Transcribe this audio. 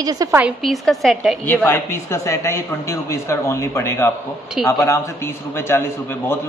जैसे 5 पीस का सेट है, ये 5 पीस का सेट है, ये 20 रुपीज का ओनली पड़ेगा आपको। आप आराम से 30 रुपए 40 रुपए, बहुत।